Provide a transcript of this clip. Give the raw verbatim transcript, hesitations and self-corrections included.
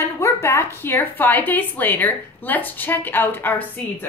And we're back here five days later. Let's check out our seeds.